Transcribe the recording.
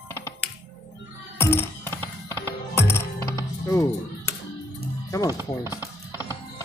Ooh. Come on, coins.